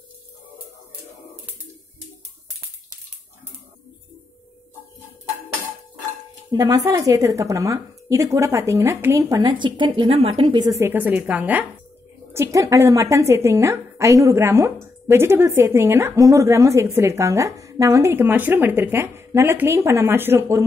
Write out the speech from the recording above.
இந்த மசாலா சேர்த்ததுக்கு அப்புறமா இது கூட பார்த்தீங்கன்னா க்ளீன் பண்ண சிக்கன் இல்லைன்னா மட்டன் பீசஸ் சேர்க்க சொல்லியிருக்காங்க. சிக்கன் அல்லது மட்டன் சேர்த்தீங்கன்னா 500 கிராமும், வெஜிடபிள் சேர்த்தீங்கன்னா 300 கிராமும் சேர்க்க சொல்லியிருக்காங்க. நான் வந்து இன்னைக்கு மஷ்ரூம் எடுத்திருக்கேன். நல்லா க்ளீன் பண்ண மஷ்ரூம் ஒரு